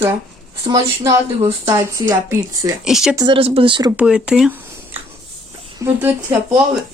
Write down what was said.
Смачна дегустація піци. І що ти зараз будеш робити? Будуться поле.